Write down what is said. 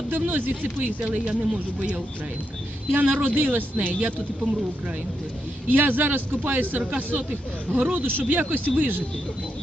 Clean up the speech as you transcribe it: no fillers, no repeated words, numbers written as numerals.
Давно звідси поїхати, але я не можу, бо я українка. Я народилась з нею, я тут і помру українкою. Я зараз копаю 40 сотих городу, щоб якось вижити.